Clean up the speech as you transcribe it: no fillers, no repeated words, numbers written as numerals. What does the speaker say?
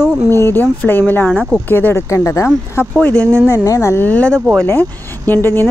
Medium ഫ്ലെയിമിലാണ് cook ചെയ്തെടുക്കേണ്ടത്. അപ്പോൾ ഇതിൽ നിന്ന് തന്നെ നല്ലതുപോലെ ഞണ്ടിൽ നിന്ന്